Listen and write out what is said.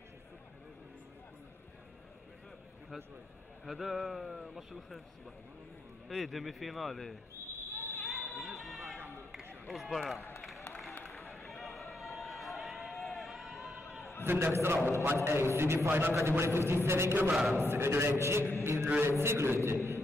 هذا ماتش الأخير في الصباح. إيه demi-finale. إيه اصبر. The next round, mat A, semi-final category 57 kilograms, in red cheek, in red singlet.